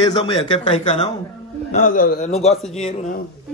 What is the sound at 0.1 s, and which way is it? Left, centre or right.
Speech, left.